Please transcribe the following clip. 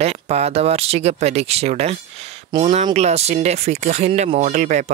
പാദവാർഷിക പരീക്ഷയുടെ മൂന്നാം ക്ലാസ്സിന്റെ ഫിഖ്ഹിന്റെ മോഡൽ പേപ്പർ.